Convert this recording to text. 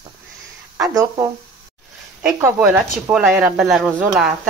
A dopo. Ecco a voi, la cipolla era bella rosolata.